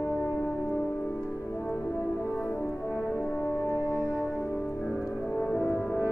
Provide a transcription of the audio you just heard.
(no speech)